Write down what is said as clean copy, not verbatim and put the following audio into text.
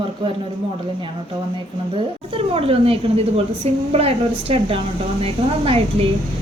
Work വരുന്ന ഒരു model തന്നെയാണ് കേട്ടോ വന്നേക്കുന്നത്. അടുത്തൊരു മോഡൽ വന്നേക്കുന്നത് ഇതുപോലത്തെ സിമ്പിൾ ആയിട്ടുള്ള ഒരു സ്റ്റഡാണ് കേട്ടോ വന്നേക്കുന്നത്. നന്നായിട്ടില്ലേ?